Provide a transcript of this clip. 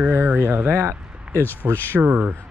Area, that is for sure.